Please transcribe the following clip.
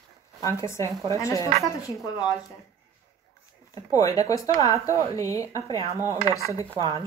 Anche se ancora c'è. Hanno spostato 5 volte. E poi da questo lato li apriamo verso di qua.